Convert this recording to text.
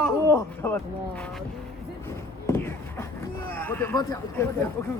오, 잡았. 하나, 둘, 셋. 버텨, 버텨, 버텨. 오케이.